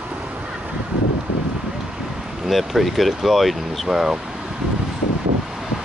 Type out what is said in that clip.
And they're pretty good at gliding as well.